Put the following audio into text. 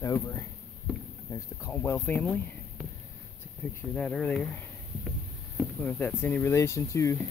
Over. There's the Caldwell family. Took a picture of that earlier. I wonder if that's any relation to